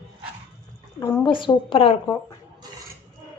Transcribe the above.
ரொம்ப சூப்பராக இருக்கும்.